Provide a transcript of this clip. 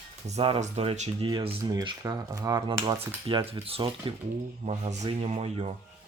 Зараз, до речі, діє знижка гарна 25% у магазині Мойо.